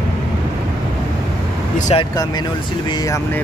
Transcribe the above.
इस साइड का manual seal भी हमने।